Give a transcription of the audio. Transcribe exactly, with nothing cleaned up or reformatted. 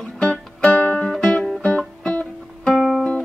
(no speech)